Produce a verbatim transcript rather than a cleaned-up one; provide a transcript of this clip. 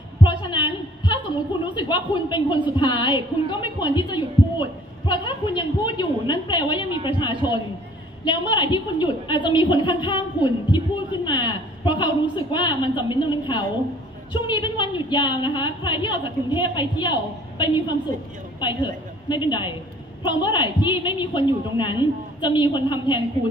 เพราะฉะนั้นถ้าสมมุติคุณรู้สึกว่าคุณเป็นคนสุดท้าย คุณก็ไม่ควรที่จะหยุดพูด เพราะถ้าคุณยังพูดอยู่นั่นแปลว่ายังมีประชาชน แล้วเมื่อไหร่ที่คุณหยุดอาจจะมีคนข้างๆคุณที่พูดขึ้นมา เพราะเขารู้สึกว่ามันจำเป็นต้องเป็นเขา ช่วงนี้เป็นวันหยุดยาวนะคะ ใครที่ออกจากกรุงเทพไปเที่ยว ไปมีความสุขไปเถอะไม่เป็นไร เพราะเมื่อไหร่ที่ไม่มีคนอยู่ตรงนั้น จะมีคนทำแทนคุณ